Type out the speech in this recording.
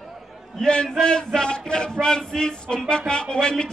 Yenze Zaake Francis, omubaka ow'e.